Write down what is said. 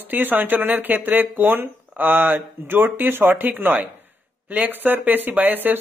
অস্থি সঞ্চালনের ক্ষেত্রে কোন জোড়টি সঠিক নয়? ফ্লেক্সর পেশি বাইসেপস।